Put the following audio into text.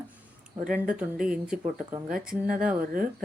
ஒரு 2 துண்டு இஞ்சி போட்டுக்கோங்க. சின்னதாக ஒரு